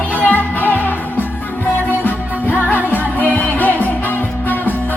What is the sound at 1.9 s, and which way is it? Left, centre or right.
Music, left.